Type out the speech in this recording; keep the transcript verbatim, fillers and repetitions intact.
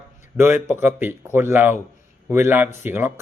โดยปกติคนเราเวลาเสียงรอบ